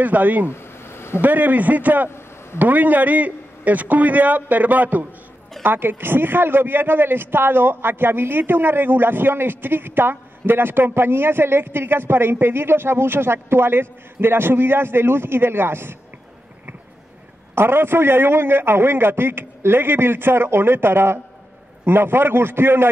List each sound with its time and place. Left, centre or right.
0.0 s a man's voice: right
0.5 s a sound: left
1.2 s a man's voice: right
2.0 s a sound: left
2.6 s a man's voice: right
5.6 s speech: right
17.6 s speech: right